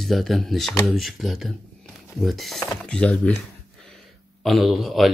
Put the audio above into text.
Bizlerden, Neşe Karaböceklerden. Evet, güzel bir Anadolu aile.